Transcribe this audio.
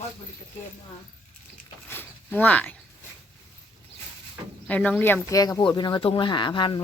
บริกเกมมา ง่าย ให้น้องเลี่ยมแกข้าวโพดพี่น้องกระทงละ5,000